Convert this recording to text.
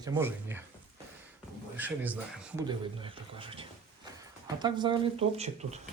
А може і ні. Ще не знаю. Буде видно, як то кажуть. А так взагалі топчик тут.